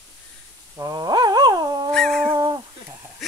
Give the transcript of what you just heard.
Oh.